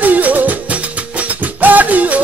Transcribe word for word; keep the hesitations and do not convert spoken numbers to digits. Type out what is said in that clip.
Lórí o, lórí o.